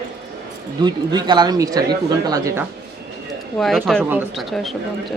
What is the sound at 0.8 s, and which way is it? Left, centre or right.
Speech, centre.